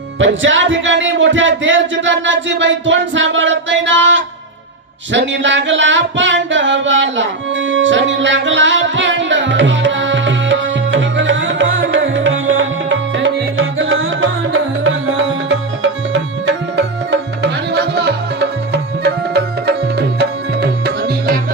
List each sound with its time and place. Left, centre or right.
0.2 s music: right